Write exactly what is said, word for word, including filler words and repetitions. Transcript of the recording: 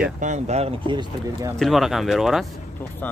Barini kelishtirib berganman. Telefon raqamini berib yuborasiz. To'qson.